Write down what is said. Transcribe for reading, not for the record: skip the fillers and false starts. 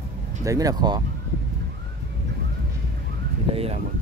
Đấy mới là khó. Thì đây là một.